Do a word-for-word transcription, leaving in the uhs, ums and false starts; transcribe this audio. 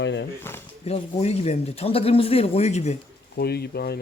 Aynen. Biraz koyu gibi hem de. Tam da kırmızı değil, koyu gibi. Koyu gibi aynen.